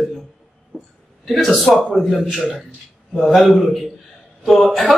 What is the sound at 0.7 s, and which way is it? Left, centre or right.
Speech, right.